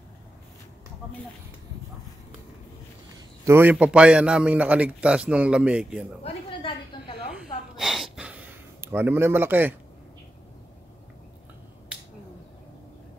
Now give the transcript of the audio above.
Ito yung papaya naming nakaligtas nung lamig. Yan, oh. Kunin ko na daddy itong talong bago. Kunin mo na yung malaki.